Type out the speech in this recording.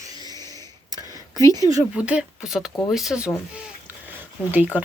В квітні вже буде посадковий сезон. Людей.